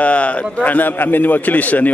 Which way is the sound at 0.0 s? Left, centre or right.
Left.